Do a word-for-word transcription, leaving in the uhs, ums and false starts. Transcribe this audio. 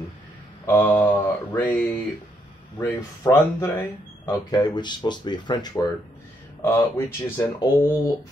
Uh, re, refrandre, okay, which is supposed to be a French word, uh, which is an old